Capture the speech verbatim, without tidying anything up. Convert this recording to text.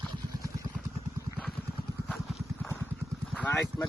Nice.